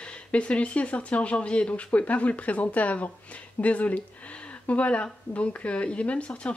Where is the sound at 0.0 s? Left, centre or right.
Left.